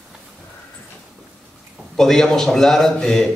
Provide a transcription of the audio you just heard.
Podríamos hablar de